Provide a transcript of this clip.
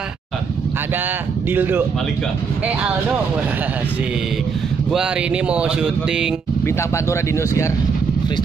Ada Dildo. Malika. Aldo. Wah, asik. Gua hari ini mau syuting Bintang Pantura di Indosiar.